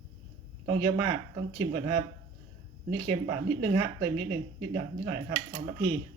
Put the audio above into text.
ต้องเยอะมากต้องชิมก่อนนะครับ นี่เค็มป่ะนิดนึงฮะเติมนิดนึงนิดหน่อยนิดหน่อยครับ2 ทัพพี